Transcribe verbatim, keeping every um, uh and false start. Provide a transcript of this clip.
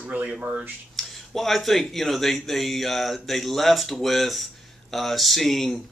Really emerged? Well, I think, you know, they, they, uh, they left with uh, seeing.